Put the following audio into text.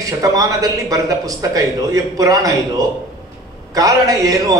ಶತಮಾನದಲ್ಲಿ ಬರೆದ ಪುಸ್ತಕ ಇದು, ಈ ಪುರಾಣ ಇದು. ಕಾರಣ ಏನು?